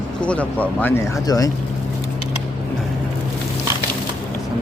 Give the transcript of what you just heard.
크고 작고 많이 하죠. 네.